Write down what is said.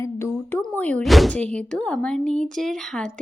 দুটো ময়ূরই যেহেতু আমার নিজের হাতে।